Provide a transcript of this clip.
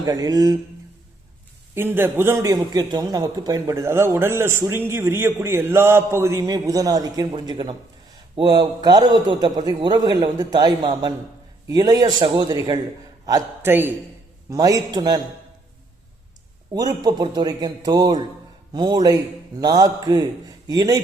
இந்த புதனுடைய முக்கியத்துவம் நமக்கு பயன்படுது. அதாவது உடல்ல சுருங்கி விரியக்கூடிய எல்லா பகுதியுமே புதனாதிக்கன்னு புரிஞ்சுக்கணும். காரகத்துவத்தை பற்றி உறவுகளில் வந்து தாய் மாமன், இளைய சகோதரிகள், அத்தை, மைத்துனன், உறுப்பை பொறுத்த வரைக்கும் தோல், மூளை, நாக்கு, இணை.